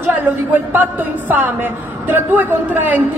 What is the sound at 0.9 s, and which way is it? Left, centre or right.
A woman's voice, right.